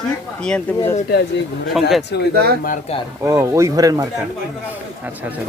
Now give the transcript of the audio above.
কি পিএনতে বোঝাচ্ছে? ওটা যে ঘরে সংকেত। যাচ্ছে ওই ঘরের মার্কার। ও, ওই ঘরের মার্কা। আচ্ছা আচ্ছা।